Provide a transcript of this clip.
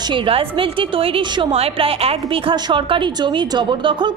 সেই রাইস মিলটি তৈরির সময় প্রায় 1 বিঘা সরকারি জমি জবরদখল।